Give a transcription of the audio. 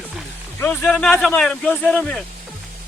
Gözlerimi açamayırım, gözlerimi.